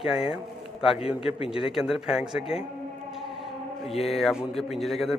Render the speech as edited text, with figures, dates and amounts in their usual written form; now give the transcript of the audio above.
के आए हैं ताकि उनके पिंजरे के अंदर फेंक सकें। ये अब उनके पिंजरे के अंदर।